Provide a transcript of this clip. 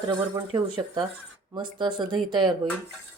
रात्रभर पण ठेवू शकता. मस्त असं दही तयार होईल.